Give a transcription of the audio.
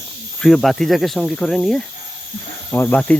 প্রিয় বাতিজাকে সঙ্গে করে নিয়ে, আমার বাতিজা।